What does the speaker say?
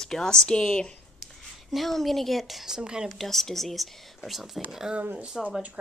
Dusty. Now I'm gonna get some kind of dust disease or something. This is all a bunch of crap.